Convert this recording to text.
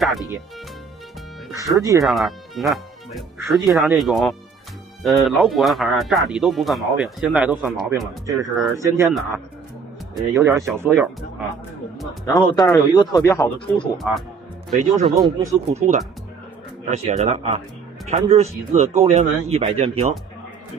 炸底。实际上啊，你看，实际上这种，老古玩行啊，炸底都不算毛病，现在都算毛病了，这是先天的啊，有点小缩釉啊。然后，但是有一个特别好的出处啊，北京市文物公司库出的，这写着呢啊，缠枝喜字勾连纹100件瓶。